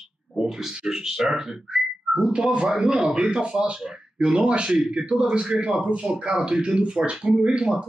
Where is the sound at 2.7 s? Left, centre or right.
Centre.